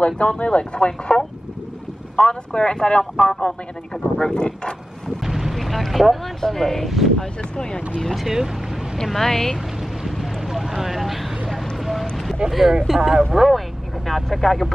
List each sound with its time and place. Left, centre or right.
0.4 s speech: left
5.2 s speech: centre
7.5 s speech: centre
8.2 s speech: centre
8.9 s speech: centre
10.0 s vehicle: centre
12.4 s speech: centre